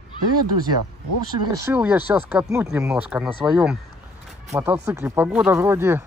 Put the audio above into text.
Привет, друзья! В общем, решил я сейчас катнуть немножко на своем мотоцикле. Погода вроде